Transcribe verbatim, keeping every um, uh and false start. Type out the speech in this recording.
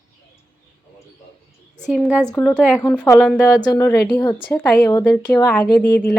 সিম গাছগুলো তো এখন ফলন দেওয়ার জন্য রেডি হচ্ছে, তাই ওদেরকেও আগে দিয়ে দিলাম।